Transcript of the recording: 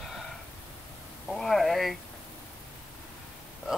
Why?